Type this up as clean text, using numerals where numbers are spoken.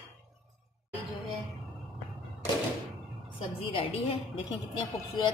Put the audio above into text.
जो है सब्ज़ी रेडी है, देखें कितनी खूबसूरत।